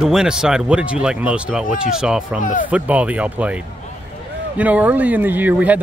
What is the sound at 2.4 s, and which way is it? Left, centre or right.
Speech, left.